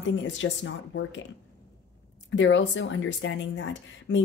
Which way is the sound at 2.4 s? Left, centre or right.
Left.